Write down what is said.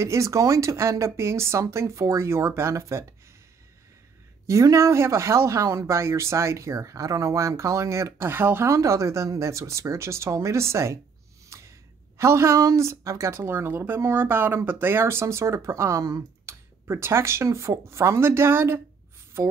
It is going to end up being something for your benefit. You now have a hellhound by your side here. I don't know why I'm calling it a hellhound other than that's what Spirit just told me to say. Hellhounds, I've got to learn a little bit more about them, but they are some sort of protection from the dead.